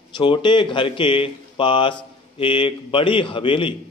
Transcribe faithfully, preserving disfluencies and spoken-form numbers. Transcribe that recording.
छोटे घर के पास एक बड़ी हवेली।